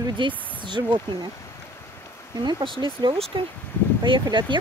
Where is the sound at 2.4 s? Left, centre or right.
Right.